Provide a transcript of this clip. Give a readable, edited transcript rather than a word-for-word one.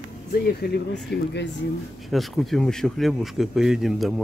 Заехали в русский магазин. Сейчас купим еще хлебушка и поедем домой.